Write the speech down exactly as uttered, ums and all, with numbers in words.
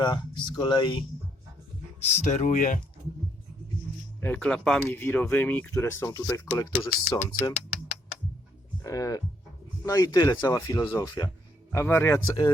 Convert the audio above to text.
Z kolei steruje klapami wirowymi, które są tutaj w kolektorze ssącym. No i tyle, cała filozofia. Awaria.